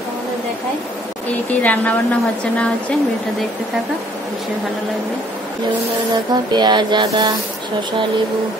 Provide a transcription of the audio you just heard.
তোমাদের দেখাই কি কি রান্না বান্না হচ্ছে না হচ্ছে, ভিডিওটা দেখতে থাকো, ভীষণ ভালো লাগবে। বন্ধুরা দেখো, পেঁয়াজ, আদা, শসা, লেবু।